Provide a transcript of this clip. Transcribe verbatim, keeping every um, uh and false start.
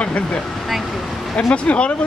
On in there. Thank you. It must be horrible.